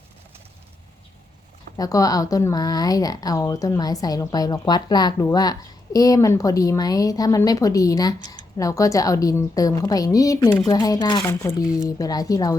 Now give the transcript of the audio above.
แล้วก็เอาต้นไม้เนี่ยเอาต้นไม้ใส่ลงไปลองวัดรากดูว่า เอ๊ะมันพอดีไหม ถ้ามันไม่พอดีนะ เราก็จะเอาดินเติมเข้าไปอีกนิดนึงเพื่อให้รากมันพอดี เวลาที่เรา